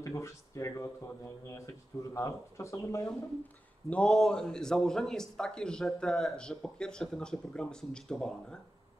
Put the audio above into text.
Tego wszystkiego to nie jest jakiś duży narzut czasowy dla jądra? No, założenie jest takie, że po pierwsze te nasze programy są jitowalne.